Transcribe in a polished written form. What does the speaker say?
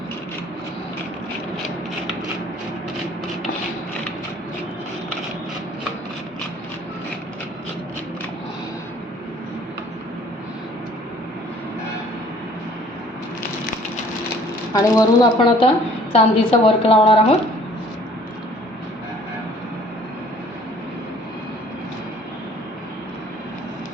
आणि वरून आपण आता चांदीचा वर्क लावणार आहोत.